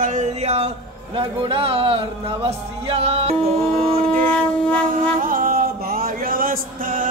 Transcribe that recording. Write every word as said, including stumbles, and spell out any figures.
कल्याण गुणार्णवस्य भागवस्थ।